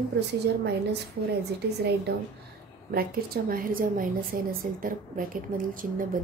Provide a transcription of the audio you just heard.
Procedure, -4 as it is write down. ब्रॅकेटच्या बाहेर जर minus sign असेल तर ब्रॅकेटमधील चिन्ह.